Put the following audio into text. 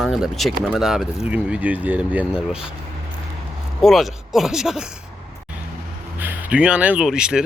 Da bir çek Mehmet abi de düzgün bir video izleyelim diyenler var. Olacak, olacak. Dünyanın en zor işleri.